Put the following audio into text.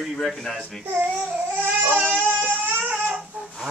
You recognize me.